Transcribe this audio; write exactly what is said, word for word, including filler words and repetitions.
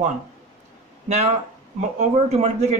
one. Now over to multiplicative.